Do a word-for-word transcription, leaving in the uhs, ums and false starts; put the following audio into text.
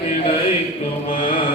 கிடைக்குமா?